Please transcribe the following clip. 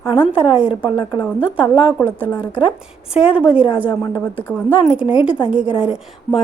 அனந்தராயர் பல்லக்கில் வந்து தல்லாக்குளத்தில் இருக்கிற சேதுபதி ராஜா மண்டபத்துக்கு வந்து அன்றைக்கி நைட்டு தங்கிக்கிறாரு.